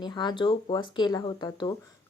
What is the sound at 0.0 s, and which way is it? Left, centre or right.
Speech, centre.